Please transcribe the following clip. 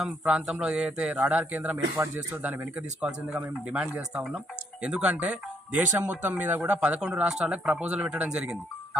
ప్రాంతంలో ఏదైతే రాడార్ కేంద్రం ఏర్పాటు చేస్తూ దాన్ని వెనక్కి తీసుకోవాల్సిందిగా మేము డిమాండ్ చేస్తూ ఉన్నాం. ఎందుకంటే దేశం మొత్తం మీద కూడా 11 రాష్ట్రాలకు ప్రపోజల్ పెట్టడం జరిగింది. ఆ